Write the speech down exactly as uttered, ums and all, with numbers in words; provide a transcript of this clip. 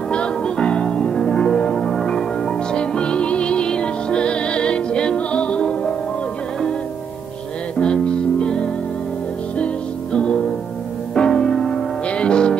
Tam głos, czy milsze cię moje, że tak śpieszysz do mnie?